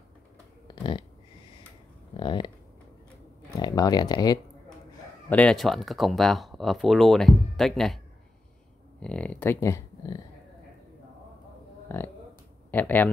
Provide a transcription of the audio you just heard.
Đấy. Đấy. Đấy, báo đèn chạy hết. Và đây là chọn các cổng vào, follow này, text này, text này. Đấy. FM.